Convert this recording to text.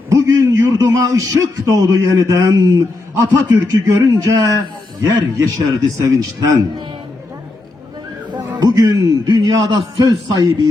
Bugün yurduma ışık doğdu yeniden. Atatürk'ü görünce yer yeşerdi sevinçten. Bugün dünyada söz sahibi.